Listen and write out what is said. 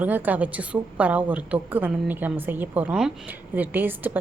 முருங்கைக்காய் வச்சு சூப்பராக ஒரு தொக்கு வந்து இன்றைக்கி நம்ம செய்ய போகிறோம். இது டேஸ்ட்டு.